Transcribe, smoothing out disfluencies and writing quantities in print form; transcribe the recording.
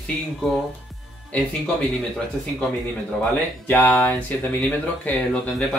5, en 5 milímetros, este es 5 milímetros, ¿vale? Ya en 7 milímetros, que lo tendré para